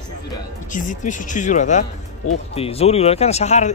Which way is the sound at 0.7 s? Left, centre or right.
Centre.